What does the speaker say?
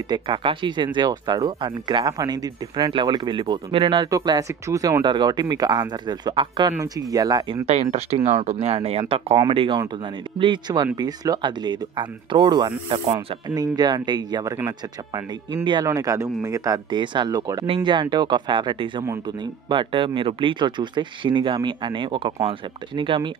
అయితే కకాషి సెన్సే వస్తాడు and graph అనేది డిఫరెంట్ లెవెల్ కి వెళ్ళిపోతుంది. మీరు నరుటో క్లాసిక్ చూసే ఉంటారు కాబట్టి మీకు ఆన్సర్ తెలుసు. అక్కడ నుంచి ఎలా ఎంత ఇంట్రెస్టింగ్ గా ఉంటుంది అండ్ ఎంత కామెడీగా ఉంటుంది అనేది. Bleach one piece లో అది లేదు. And third one the concept. Ninja అంటే ఎవరికి నచ్చదు చెప్పండి? ఇండియాలోనే కాదు మిగతా దేశాల్లో కూడా నింజా అంటే ఒక ఫేవరెటిజం ఉంటుంది. బట్ మీరు బ్లీచ్ లో చూస్తే షినిగామి అనే ఒక కాన్సెప్ట్. షినిగామి.